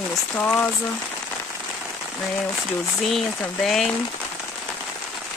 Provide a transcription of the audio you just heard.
Gostosa, né? Um friozinho também.